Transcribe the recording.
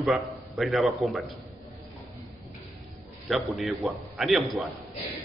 Balina abakombati tabu negwa. Ani yamutwala?